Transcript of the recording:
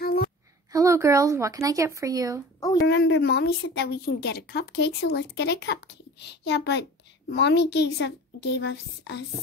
Hello. Hello, girls. What can I get for you? Oh, remember, Mommy said that we can get a cupcake, so let's get a cupcake. Yeah, but Mommy gave us.